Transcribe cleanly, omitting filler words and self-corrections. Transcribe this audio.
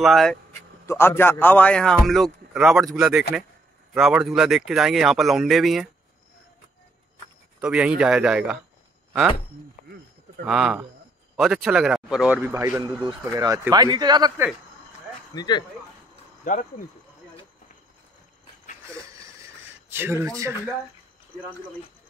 रहा है। तो अब आए हैं हम लोग रावण झूला देखने। रावण झूला देख के जाएंगे। यहाँ पर लौंडे भी हैं, तो अब यहीं जाया जाएगा। हाँ हाँ, बहुत अच्छा लग रहा है। पर और भी भाई बंधु दोस्त वगैरह आते हुए। भाई नीचे जा सकते? नीचे जा सकते? नीचे चलो, चलो।